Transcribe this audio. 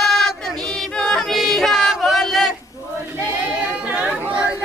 नी।